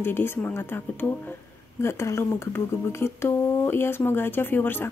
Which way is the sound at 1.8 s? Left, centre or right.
Left.